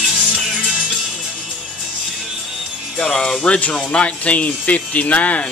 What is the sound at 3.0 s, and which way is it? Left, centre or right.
Speech, centre.